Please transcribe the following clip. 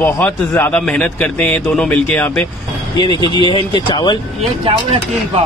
बहुत ज़्यादा मेहनत करते हैं ये दोनों मिलके यहाँ पे। ये देखिए जी, ये है इनके चावल। ये चावल है 3 पाव।